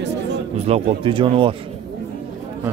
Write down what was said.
Muzlab qolibdi jonivor.